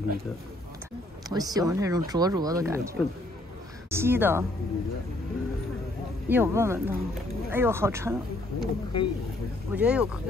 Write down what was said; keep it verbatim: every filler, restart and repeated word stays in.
我喜欢这种浊浊的感觉，稀的。哟，问问他，哎呦，好沉！我觉得有。